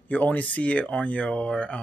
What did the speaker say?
You only see it on your